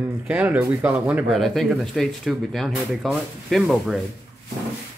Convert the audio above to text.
In Canada, we call it Wonder Bread. I think in the States too, but down here they call it Bimbo Bread.